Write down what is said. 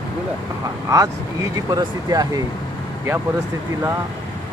आज ही जी परिस्थिती आहे, या परिस्थितीला.